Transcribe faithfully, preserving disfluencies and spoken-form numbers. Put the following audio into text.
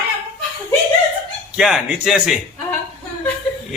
ક્યાં નીચે છે?